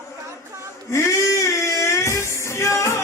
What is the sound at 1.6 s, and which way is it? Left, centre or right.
Music, left.